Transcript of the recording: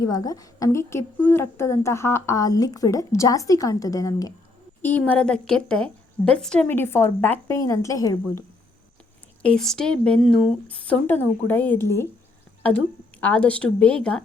ಇವಾಗ ನಮಗೆ ಕೆಂಪು ರಕ್ತದಂತಹ ಆ ಲಿಕ್ವಿಡ್ ಜಾಸ್ತಿ ಕಾಣ್ತದೆ ನಮಗೆ. ಈ ಮರದ ಕೆತ್ತೆ best remedy for back pain ಅಂತಲೇ ಹೇಳ್ಬೋದು. ಎಷ್ಟೇ ಬೆನ್ನು ಸೊಂಟ ನೋವು ಕೂಡ ಇರಲಿ, ಅದು ಆದಷ್ಟು ಬೇಗ.